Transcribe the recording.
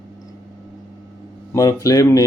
మన ఫ్లేమ్ని.